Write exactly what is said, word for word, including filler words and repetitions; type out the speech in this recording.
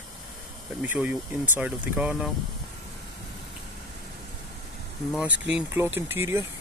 Let me show you inside of the car now. Nice clean cloth interior.